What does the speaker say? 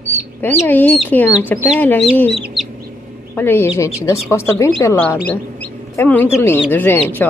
Pele aí, Chiantia, pele aí. Olha aí, gente, das costas bem pelada. É muito lindo, gente, ó.